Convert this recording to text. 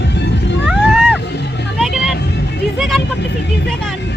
আমরা এখানে ডিজে গান করতেছি, ডিজে গান।